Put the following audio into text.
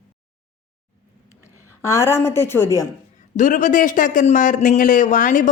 ആറാമത്തെ ചോദ്യം, ദുരുപദേഷ്ടാക്കന്മാർ നിങ്ങളെ.